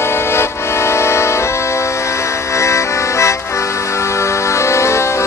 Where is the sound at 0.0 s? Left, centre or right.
Left.